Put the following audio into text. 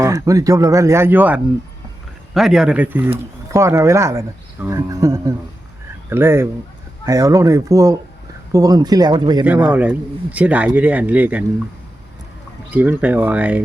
มันสิจบแล้วแม่นเหลืออยู่อันน้อยเดียวเนี่ยก็สิพอนะเวลาแล้วนะ อ๋อ ก็เลยให้เอาลงในผู้เบิ่งที่แรกมันสิบ่เห็นนะ แต่ว่าแหละเสียดายอยู่เด้อันเลขอัน ที่มันไปออกไอ้